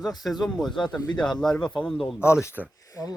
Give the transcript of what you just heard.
Sezon boyu zaten bir daha larva falan da olmuyor. Al işte.